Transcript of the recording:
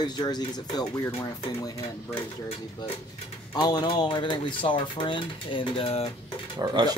Jersey because it felt weird wearing a Fenway hat and a Braves jersey. But all in all, everything we saw our friend and our